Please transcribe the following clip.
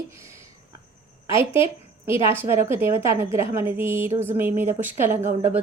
అయితే ఈ రాశి వారి ఒక దేవత అనుగ్రహం అనేది ఈరోజు మీ మీద పుష్కలంగా ఉండబోతుంది.